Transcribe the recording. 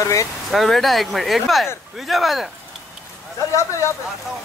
Sir बेटा एक minute, एक बार विजय भाई सर यहाँ पे, यहाँ पे।